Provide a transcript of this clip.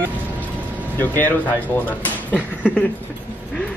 Yo quiero dalgona.